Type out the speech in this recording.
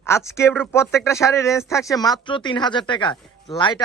আজকে প্রত্যেকটা শাড়ির রেঞ্জ থাকছে মাত্র 3000 টাকা। লাইট।